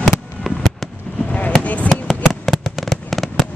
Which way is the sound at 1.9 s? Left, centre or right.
Centre.